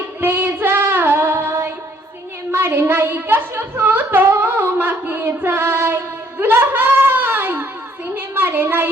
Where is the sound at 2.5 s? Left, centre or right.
Right.